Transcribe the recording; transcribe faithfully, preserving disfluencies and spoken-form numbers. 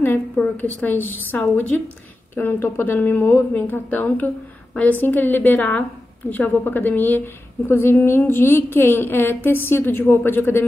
né, por questões de saúde, que eu não tô podendo me movimentar tanto, mas assim que ele liberar, já vou pra academia. Inclusive, me indiquem é, tecido de roupa de academia.